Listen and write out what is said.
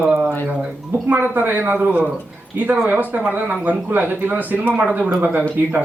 Book ಮಾಡೋ ಥರ ಏನಾದರೂ ಈ ಥರ ವ್ಯವಸ್ಥೆ ಮಾಡಿದ್ರೆ ನಮ್ಗೆ ಅನುಕೂಲ ಆಗುತ್ತೆ. ಇಲ್ಲಾಂದ್ರೆ ಸಿನಿಮಾ ಮಾಡೋದೇ ಬಿಡಬೇಕಾಗುತ್ತೆ ಈ.